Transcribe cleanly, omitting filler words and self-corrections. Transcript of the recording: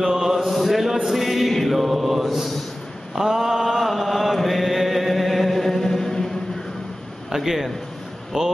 De los siglos. Amen. Again.